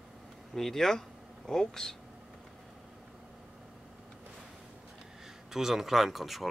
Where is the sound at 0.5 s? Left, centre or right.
Centre.